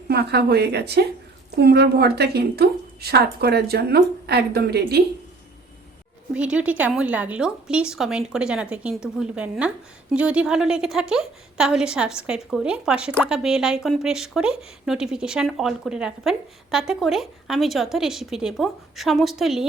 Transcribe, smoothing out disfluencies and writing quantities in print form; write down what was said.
মাখা হয়ে গেছে। কুমড়োর ভর্তা কিন্তু সার্ভ করার জন্য একদম রেডি। ভিডিওটি কেমন লাগলো প্লিজ কমেন্ট করে জানাতে কিন্তু ভুলবেন না। যদি ভালো লেগে থাকে তাহলে সাবস্ক্রাইব করে পাশে থাকা bell icon press করে নোটিফিকেশান অল করে রাখবেন, তাতে করে আমি যত রেসিপি দেব সমস্ত লিঙ্ক।